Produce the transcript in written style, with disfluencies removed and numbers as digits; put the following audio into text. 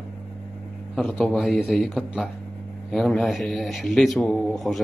الرطوبة هي كتطلع غير مع حليت وخرج.